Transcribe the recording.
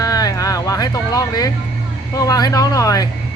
วางให้ตรงร่องดิเพื่อวางให้น้องหน่อย